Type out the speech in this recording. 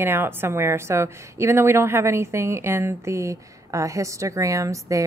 Out somewhere. So even though we don't have anything in the histograms, they